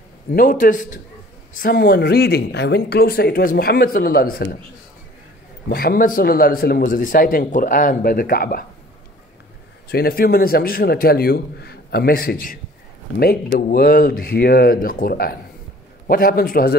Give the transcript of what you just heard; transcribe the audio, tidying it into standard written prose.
Noticed someone reading. I went closer, it was Muhammad sallallahu alaihi wasallam. Muhammad sallallahu alaihi wasallam was reciting Quran by the Kaaba. So in a few minutes, I'm just going to tell you a message. Make the world hear the Quran. What happens to Hazrat